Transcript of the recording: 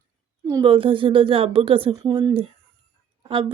বলতেছিল যে আব্বুর কাছে ফোন দে। আব্বু।